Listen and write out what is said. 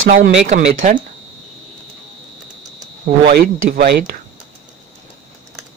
Now make a method void divide.